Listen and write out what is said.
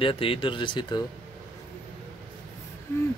Dia tidur di situ.